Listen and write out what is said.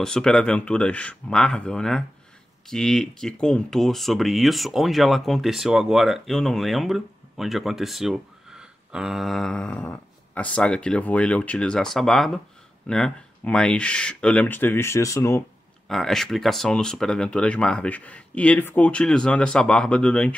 Super Aventuras Marvel, né? Que contou sobre isso. Onde ela aconteceu agora, eu não lembro. Onde aconteceu a saga que levou ele a utilizar essa barba, né? Mas eu lembro de ter visto isso a explicação no Super Aventuras Marvels. E ele ficou utilizando essa barba durante